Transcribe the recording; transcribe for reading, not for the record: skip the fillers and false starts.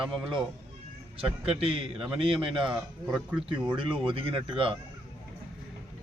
గ్రామంలో చక్కటి రమణీయమైన ప్రకృతి ఒడిలో ఒదిగినట్టుగా.